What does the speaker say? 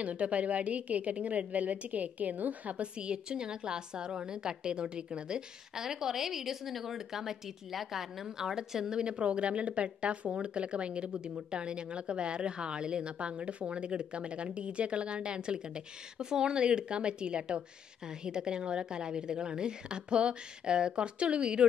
കേട്ടോ പരിപാടി. Cake cutting red velvet cake ആയിരുന്നു. അപ്പോൾ CHും ഞങ്ങൾ ക്ലാസ് ആറുമാണ് കട്ട് ചെയ്തുകൊണ്ടിരിക്കുന്നത്. അങ്ങനെ കുറേ വീഡിയോസ് ഒന്നും എന്നെ കൊണ്ട് എടുക്കാൻ പറ്റിയിട്ടില്ല. കാരണം അവിടെ ചെന്ന് പിന്നെ പ്രോഗ്രാമിലുണ്ട് പെട്ട ഫോൺ എടുക്കലൊക്കെ ഭയങ്കര ബുദ്ധിമുട്ടാണ്. ഞങ്ങളൊക്കെ വേറൊരു ഹാളിലായിരുന്നു. അപ്പോൾ അങ്ങോട്ട് ഫോൺ അധികം എടുക്കാൻ പറ്റില്ല, കാരണം DJ ഒക്കെ ഉള്ള കാരണം ഡാൻസ് കളിക്കണ്ടേ. അപ്പോൾ ഫോണൊന്നും അധികം എടുക്കാൻ പറ്റിയില്ല കേട്ടോ. ഇതൊക്കെ ഞങ്ങൾ ഓരോ കലാവിരുതുകളാണ്. അപ്പോൾ കുറച്ചുള്ളൂ വീഡിയോ.